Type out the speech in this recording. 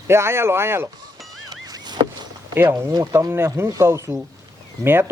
એ અહીંયા લો, અહીંયા લો. એ હું તમને શું કહું છું, મેં.